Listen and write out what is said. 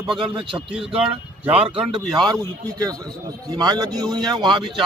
बगल में छत्तीसगढ़, झारखंड, बिहार, यूपी के सीमाएं लगी हुई हैं, वहाँ भी।